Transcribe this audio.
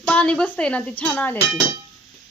पाणी बसतंय ना, ते छान आले ते.